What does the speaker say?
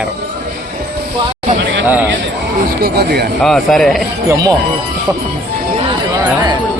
చూసుకో కొద్దిగా. సరే అమ్మో.